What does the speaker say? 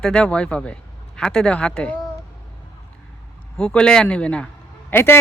হাতে দাও, ভয় পাবে। হাতে দাও, হাতে। হু করলে আর নেবে না। এইটা।